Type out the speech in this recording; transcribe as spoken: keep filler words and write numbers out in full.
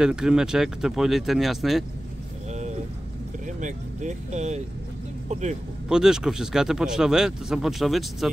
Ten krymeczek, to po ile ten jasny? E, Krymek, dychę, po dychu. Po dyszku wszystko, a te pocztowe? To są pocztowe, czy co?